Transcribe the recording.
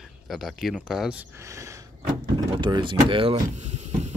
É daqui no caso. O motorzinho dela.